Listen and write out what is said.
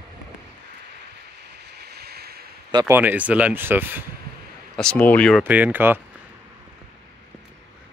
That bonnet is the length of a small European car.